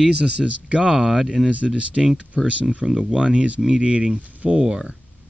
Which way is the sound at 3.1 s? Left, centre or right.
Right.